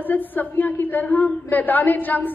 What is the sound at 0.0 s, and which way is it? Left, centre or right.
A woman's voice, left.